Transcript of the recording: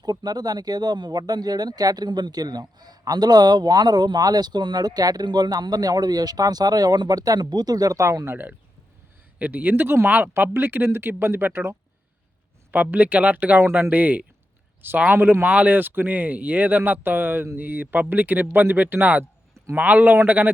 చేసుకుంటున్నారు. దానికి ఏదో వడ్డన చేయడానికి క్యాటరింగ్ పనికి వెళ్ళినాం. అందులో ఓనరు మాల వేసుకుని ఉన్నాడు. క్యాటరింగ్ వాళ్ళని అందరిని ఎవడు ఇష్టానుసారం ఎవరిని పడితే ఆయన బూతులు తిడతా ఉన్నాడు. ఎందుకు మా పబ్లిక్ని ఎందుకు ఇబ్బంది పెట్టడం? పబ్లిక్ అలర్ట్గా ఉండండి. స్వాములు మాల వేసుకుని ఏదన్నా ఈ పబ్లిక్ని ఇబ్బంది పెట్టినా మాల్లో ఉండగానే.